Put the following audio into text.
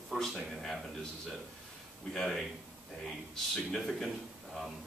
First thing that happened is that we had a significant